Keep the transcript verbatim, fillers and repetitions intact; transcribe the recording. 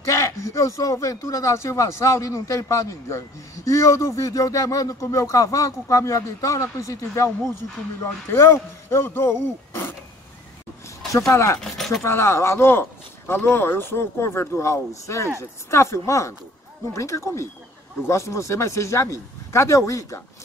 Quer? Eu sou o Ventura da Silva Sauro e não tem pra ninguém. E eu duvido, eu demando com o meu cavaco, com a minha guitarra, que se tiver um músico melhor que eu, eu dou o... Deixa eu falar, deixa eu falar, alô, alô, eu sou o cover do Raul Seixas, você tá filmando? Não brinca comigo. Eu gosto de você, mas seja amigo. Cadê o Iga?